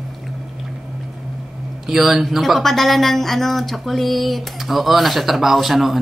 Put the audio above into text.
Yun, nung Nagpapadala ng ano, chocolate. Oo, nasa trabaho siya noon.